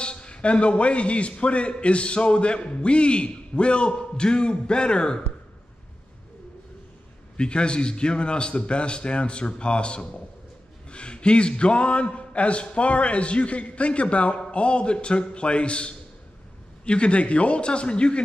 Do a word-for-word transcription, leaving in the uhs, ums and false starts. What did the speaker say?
And the way he's put it is so that we will do better, because he's given us the best answer possible. He's gone as far as you can think about all that took place. You can take the Old Testament, you can